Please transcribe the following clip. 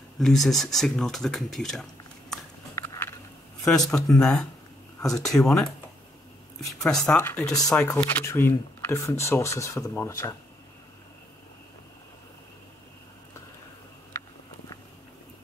loses signal to the computer. First button there has a 2 on it. If you press that, it just cycles between different sources for the monitor.